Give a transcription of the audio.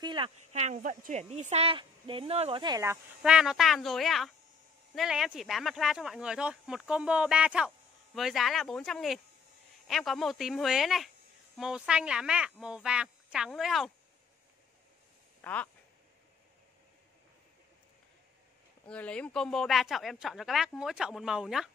Khi là hàng vận chuyển đi xa, đến nơi có thể là hoa nó tàn rồi ấy ạ. Nên là em chỉ bán mặt hoa cho mọi người thôi. Một combo 3 chậu với giá là 400.000. Em có màu tím Huế này, màu xanh lá mạ, màu vàng, trắng lưỡi hồng. Đó. Mọi người lấy một combo 3 chậu em chọn cho các bác mỗi chậu một màu nhá.